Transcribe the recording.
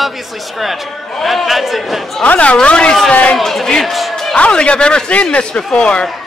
Obviously scratching. That's it. Oh no, Rudy's saying, I don't think I've ever seen this before.